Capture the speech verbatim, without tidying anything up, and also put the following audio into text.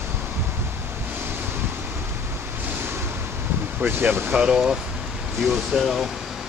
Of course, you have a cutoff, fuel cell.